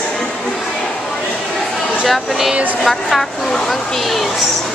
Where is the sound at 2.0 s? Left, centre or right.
Centre.